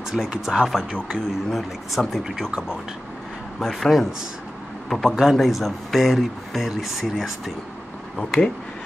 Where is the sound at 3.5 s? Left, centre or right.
Centre.